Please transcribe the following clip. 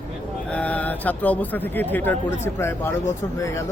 ছাত্র অবস্থা থেকে থিয়েটার করেছি, প্রায় 12 বছর হয়ে গেল।